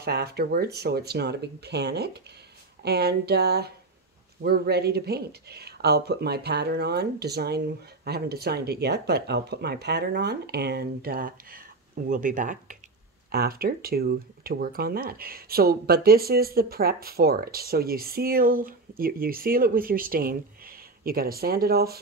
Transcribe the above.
Afterwards, so it's not a big panic. And we're ready to paint. I'll put my pattern on, design, I haven't designed it yet, but I'll put my pattern on and we'll be back after to work on that. So, but this is the prep for it. So you seal it with your stain. You got to sand it off.